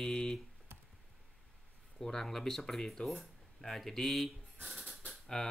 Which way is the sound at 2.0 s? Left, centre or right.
Centre.